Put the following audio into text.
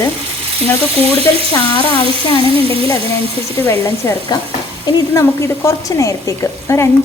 നിങ്ങൾക്ക് കൂടുതൽ ചാറ് ആവശ്യമാണെന്നുണ്ടെങ്കിൽ അതിനനുസരിച്ചിട്ട് വെള്ളം ചേർക്കാം. ഇനി ഇത് നമുക്കിത് കുറച്ച് നേരത്തേക്ക് ഒരു 5